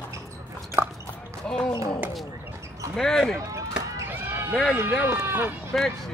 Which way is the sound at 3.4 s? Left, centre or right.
Right.